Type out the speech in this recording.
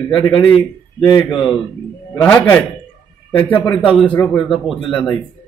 या ठिकाणी जे ग्राहक आहेत त्यांच्यापर्यंत अजून सगळ्या योजना पोहोचलेल्या नाहीत.